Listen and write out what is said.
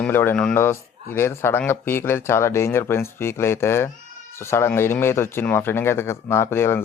ఎవడైనా ఉండో. ఇదైతే సడన్గా పీకులు అయితే చాలా డేంజర్ ఫ్రెండ్స్ పీకులు అయితే. సో సడన్గా ఎనిమిది అయితే వచ్చింది మా ఫ్రెండ్కి అయితే నాకు చేయాలని.